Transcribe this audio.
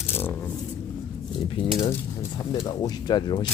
이 비닐은 한 3m 50짜리로.